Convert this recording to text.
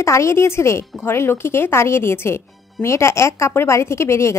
তাড়িয়ে দিয়েছে রে, ঘরের লক্ষ্মীকে তাড়িয়ে দিয়েছে। মেয়েটা এক কাপড়ে বাড়ি থেকে বেরিয়ে গেছে।